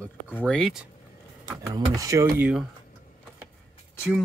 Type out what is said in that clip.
Look great. And I'm going to show you two